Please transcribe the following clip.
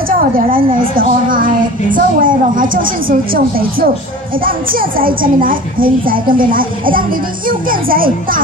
祝福著咱的落下的所有的落下众信士、众弟子，会当正财正面来，偏财正面来，会当日日有见财，大。